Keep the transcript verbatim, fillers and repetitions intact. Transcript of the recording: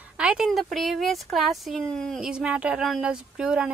అయితే in the previous class in is matter around us pure అనే.